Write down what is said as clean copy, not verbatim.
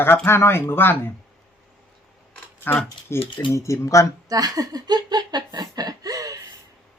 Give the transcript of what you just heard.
ครับ ฮานอยมื้อวานเนี่ย เอา ขีดอันนี้ถิ่มก่อน จ้ะ